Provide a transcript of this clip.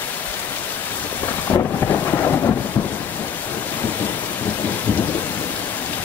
(no speech)